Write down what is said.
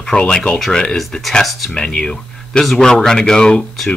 ProLink Ultra is the tests menu. This is where we're going to go to